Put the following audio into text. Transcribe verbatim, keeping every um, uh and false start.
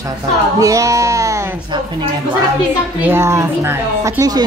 Yes. Happening at once. Yeah. Nice. At least you